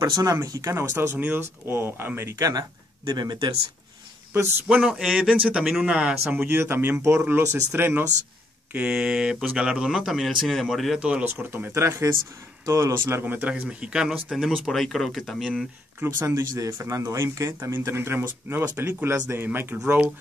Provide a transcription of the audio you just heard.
Persona mexicana o Estados Unidos o americana debe meterse. Pues bueno, dense también una zambullida también por los estrenos que pues galardonó también el cine de Morelia, todos los cortometrajes, todos los largometrajes mexicanos. Tenemos por ahí creo que también Club Sandwich de Fernando Eimbcke, también tendremos nuevas películas de Michael Rowe.